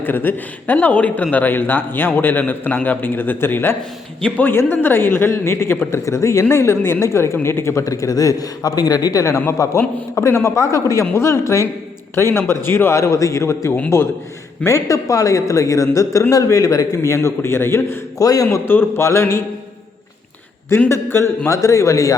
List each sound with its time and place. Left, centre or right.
0.0 s a man's voice: left
18.2 s a man's voice: left
18.5 s a man's voice: left
20.7 s a man's voice: left